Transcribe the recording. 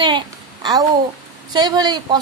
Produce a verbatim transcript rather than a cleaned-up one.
ଆଉ ସେଇଭଳି।